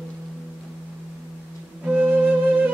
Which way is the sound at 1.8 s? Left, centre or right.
Centre.